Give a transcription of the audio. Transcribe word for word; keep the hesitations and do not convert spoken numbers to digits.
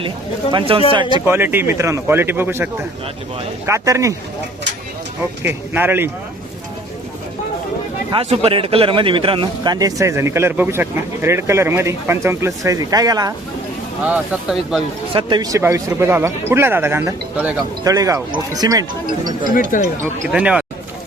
पंचावन्न साठची क्वालिटी मित्रांनो, क्वालिटी बघू शकता. कातरणी, ओके. नारळी. हा super red colour मध्ये मित्रांनो, कांद्याची साईज आणि कलर बघू शकता. रेड कलर मध्ये पंचावन्न प्लस साईज आहे. काय गेला हा? हा, सत्तावीस बावीस. सत्तावीसशे बावीस रुपये झाला. कुठला दादा कांदा? Talegaon. Talegaon, okay. Cement. Okay, धन्यवाद.